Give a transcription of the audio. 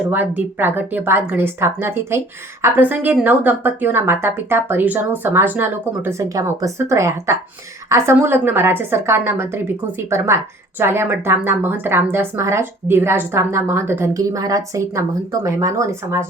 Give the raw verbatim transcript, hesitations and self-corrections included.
શરૂઆત દીપ પ્રાગટ્ય બાદ ગણેશ સ્થાપનાથી થઈ. આ પ્રસંગે નવ દંપતીઓના માતા પિતા, પરિજનો, સમાજના લોકો મોટી સંખ્યામાં ઉપસ્થિત રહ્યા હતા. આ સમૂહ લગ્નમાં રાજ્ય સરકારના મંત્રી ભીખુસિંહ પરમાર, જાલિયામઠ ધામના મહંત રામદાસ મહારાજ, દેવરાજ ધામના મહંત ધનગીરી મહારાજ સહિતના મહંતો, મહેમાનો અને સમાજ.